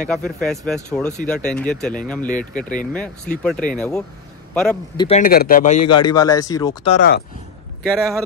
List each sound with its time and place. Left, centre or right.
0.1 s speech: centre
4.9 s speech: left
5.8 s a man's voice: left
6.0 s speech: centre
7.8 s speech: centre